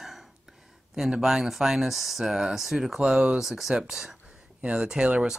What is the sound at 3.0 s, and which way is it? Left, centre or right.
Speech, centre.